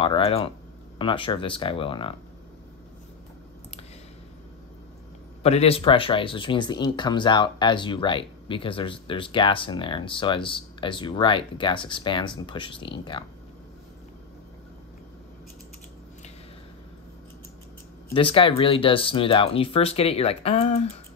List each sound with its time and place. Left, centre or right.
0.0 s speech: left
5.4 s speech: left
18.1 s speech: centre